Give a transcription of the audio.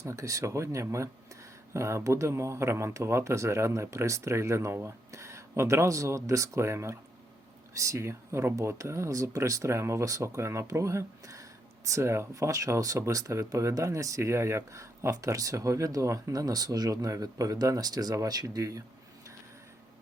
Сьогодні ми будемо ремонтувати зарядний пристрій Lenovo. Одразу дисклеймер. Всі роботи з пристроями високої напруги — це ваша особиста відповідальність, і я, як автор цього відео, не несу жодної відповідальності за ваші дії.